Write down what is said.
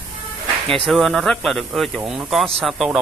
Ngày xưa nó rất là được ưa chuộng, nó có Sato.